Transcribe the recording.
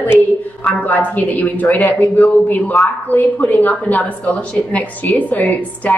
I'm glad to hear that you enjoyed it. We will be likely putting up another scholarship next year, so stay